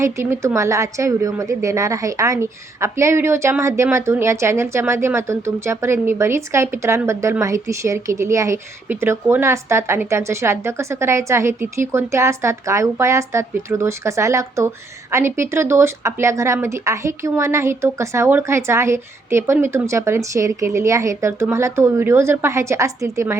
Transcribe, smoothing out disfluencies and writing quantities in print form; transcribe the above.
माहिती मी तुम्हाला आजच्या व्हिडिओमध्ये देणार आहे. आणि आपल्या व्हिडिओच्या माध्यमातून, या चॅनलच्या माध्यमातून तुमच्यापर्यंत मी बरीच काही पितरांबद्दल माहिती शेअर केलेली आहे. पित्र कोण असतात आणि त्यांचं श्राद्ध कसं करायचं आहे, तिथी कोणत्या असतात, काय उपाय असतात, पितृदोष कसा लागतो आणि पितृदोष आपल्या घरामध्ये आहे किंवा नाही तो कसा ओळखायचा आहे ते पण मी तुमच्यापर्यंत शेअर केलेली आहे. तर तुम्हाला तो व्हिडिओ जर पाहायचे असतील ते माहिती.